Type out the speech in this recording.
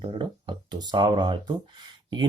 2 10,000 ಆಯಿತು. ಈಗ.